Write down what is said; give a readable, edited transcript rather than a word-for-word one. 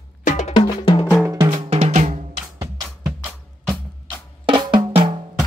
(no speech)